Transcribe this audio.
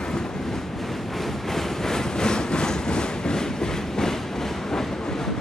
(no speech)